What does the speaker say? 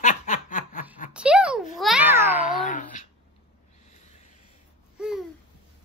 Too loud.